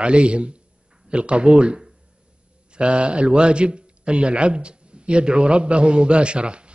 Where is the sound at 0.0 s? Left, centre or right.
Right.